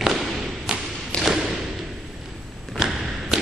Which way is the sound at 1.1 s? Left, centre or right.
Centre.